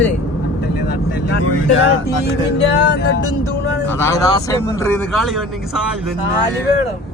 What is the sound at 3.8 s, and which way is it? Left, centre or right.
Speech, centre.